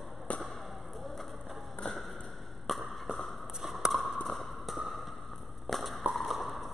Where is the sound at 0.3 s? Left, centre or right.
Left.